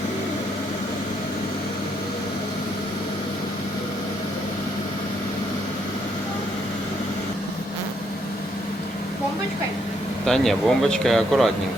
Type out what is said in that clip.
Бомбочкой? Та не, бомбочкой аккуратненько.